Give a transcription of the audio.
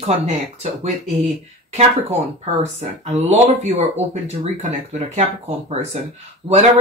Connect with a Capricorn person. A lot of you are open to reconnect with a Capricorn person, whatever.